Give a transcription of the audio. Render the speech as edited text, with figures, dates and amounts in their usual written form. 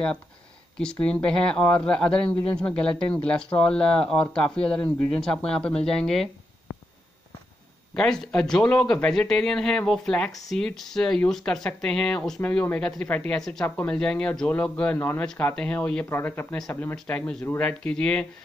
आप की स्क्रीन पे है। और अदर इंग्रेडिएंट्स में गेलेटिन, ग्लेस्ट्रॉल और काफ़ी अदर इंग्रेडिएंट्स आपको यहाँ पे मिल जाएंगे। गाइस, जो लोग वेजिटेरियन हैं वो flax seeds use कर सकते हैं, उसमें भी omega 3 fatty acids आपको मिल जाएंगे। और जो लोग नॉनवेज खाते हैं वो ये प्रोडक्ट अपने सप्लीमेंट्स टैग में ज़रूर ऐड कीजिए।